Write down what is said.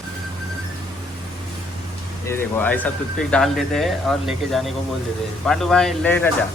ये देखो, ऐसा टूथपिक डाल देते हैं और लेके जाने को बोल देते हैं. पांडू भाई, ले राजा.